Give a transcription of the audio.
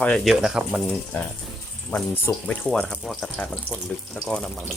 เยอะนะครับ มันสุกไม่ทั่วนะครับเพราะว่ากระทะมันก้นลึกแล้วก็น้ำมันมัน